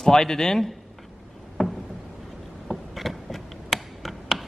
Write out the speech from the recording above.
Slide it in.